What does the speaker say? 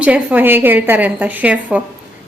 Chef ಹೇಗೆ ಹೇಳ್ತಾರೆ ಅಂತ ಶೆಫ್.